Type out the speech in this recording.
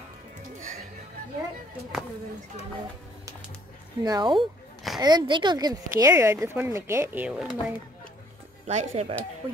You didn't think you were going to scare me. No. I didn't think I was going to scare you. I just wanted to get you with my lightsaber.